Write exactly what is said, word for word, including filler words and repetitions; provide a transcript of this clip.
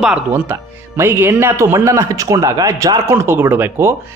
ಬಾರ್ದು ಅಂತ. ಮೈಗೆ ಎಣ್ಣೆ ಅಥವಾ ಮಣ್ಣನ್ನು ಹಚ್ಕೊಂಡಾಗ ಜಾರ್ಕೊಂಡು ಹೋಗಿಬಿಡಬೇಕು.